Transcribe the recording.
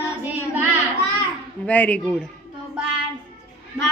Very good. તો 12.